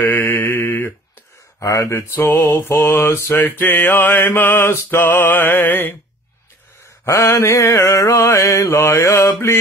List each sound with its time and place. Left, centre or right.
0.0 s mantra: left
7.2 s mantra: left